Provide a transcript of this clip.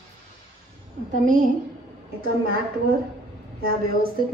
आता मी एका मॅटवर ह्या व्यवस्थित.